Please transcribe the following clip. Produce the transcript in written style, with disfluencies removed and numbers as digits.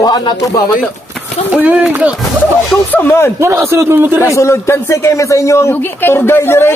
Kuhaan na to ba? Uy, uy, Kung sa man. Nga nakasulod mo dire. Kasulod kansi kay mi sa inyong Lugi kayo. Turgay dire.